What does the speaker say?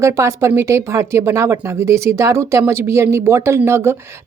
Pass પરમિટે ભારતીય બનાવટના વિદેશી દારૂ તેમજ બિયરની બોટલ નગ.